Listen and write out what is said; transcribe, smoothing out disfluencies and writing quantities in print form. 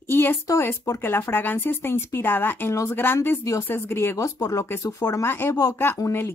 Y esto es porque la fragancia está inspirada en los grandes dioses griegos, por lo que su forma evoca un